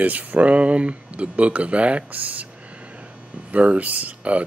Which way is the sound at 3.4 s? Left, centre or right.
Right.